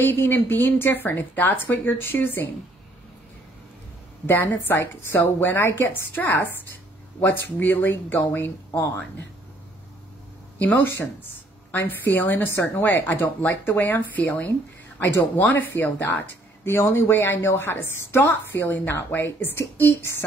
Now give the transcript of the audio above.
And being different, if that's what you're choosing, then it's like, so when I get stressed, what's really going on? Emotions. I'm feeling a certain way. I don't like the way I'm feeling. I don't want to feel that. The only way I know how to stop feeling that way is to eat.